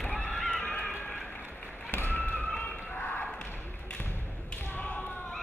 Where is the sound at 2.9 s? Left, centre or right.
Left.